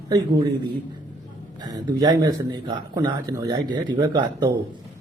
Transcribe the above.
အဲ့ဒီကိုတွေဒီသူရိုက်မဲ့စနစ်ကခုနကကျွန်တော်ရိုက်တယ်ဒီဘက်က3။